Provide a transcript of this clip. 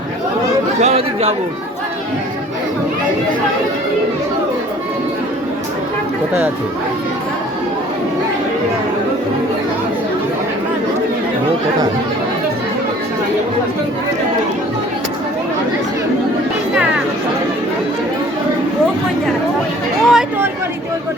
চল ওদিক যাবো। কোথায় আছে ও? কোথায়? ওই তো ওই গলিতে, ওই।